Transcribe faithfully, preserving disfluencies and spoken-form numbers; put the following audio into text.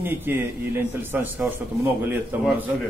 И Леонид Александрович сказал, что это много лет тому назад.